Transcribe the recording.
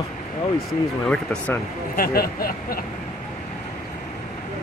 I always sneeze when I look at the sun. It's weird.